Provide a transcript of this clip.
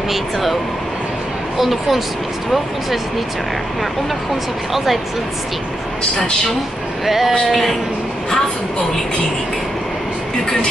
Metro. Ondergronds tenminste. Bovengronds is het niet zo erg. Maar ondergronds heb je altijd dat het stinkt. Station Oostplein, Havenpolikliniek. U kunt